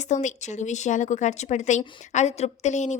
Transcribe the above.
చెడు విషయాలకు ఖర్చు పెడితే అది తృప్తి లేని.